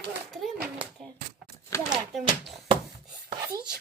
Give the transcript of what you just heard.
Тримайте. Давайте. Стіч.